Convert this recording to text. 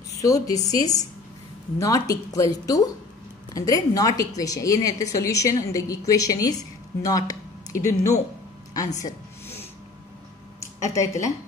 So this is not equal to, ಅಂದರೆ not equation. ಏನು ಹೇಳ್ತಾರೆ? Solution in the equation is not, ಇದು no answer. ಅರ್ಥ ಆಯ್ತಲ್ಲ?